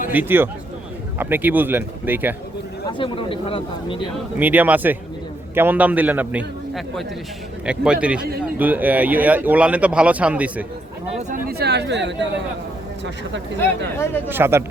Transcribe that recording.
দ্বিতীয়। আপনি কি বুঝলেন দেখা? আছে মোটামুটি খারাপ, মিডিয়াম। মিডিয়াম আছে। কেমন দাম দিলেন আপনি? 1.35। 1.35। ওলানে তো ভালো ছান দিছে। ভালো চান দিছে, আসবে হয়তো 6-7-8 কেজি হয়তো আসবে। 7-8।